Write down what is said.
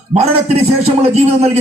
മരണത്തിന് ശേഷമുള്ള ജീവിതം നൽകി.